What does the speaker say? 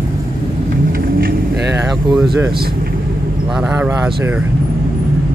Yeah, how cool is this? A lot of high rise here.